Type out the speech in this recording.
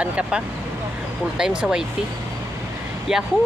Ka pa? Full time sa YT. Yahoo!